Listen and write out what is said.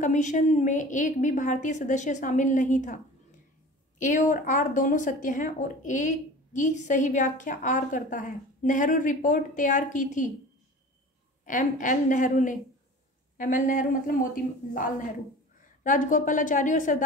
Commission में एक भी भारतीय सदस्य शामिल नहीं था। ए और आर दोनों सत्य हैं और ए की सही व्याख्या आर करता है। नेहरू रिपोर्ट तैयार की थी ML Nehru ने। ML Nehru मतलब मोतीलाल नेहरू। राजगोपालाचारी और सरदार।